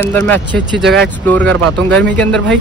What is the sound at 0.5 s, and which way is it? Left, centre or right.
Speech, right.